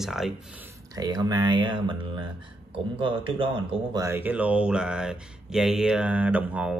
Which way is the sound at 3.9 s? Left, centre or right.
Centre.